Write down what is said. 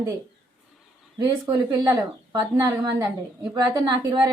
Pre school పిల్లలు 14 మంది అండి. ఇప్పుడైతే నాకు 22.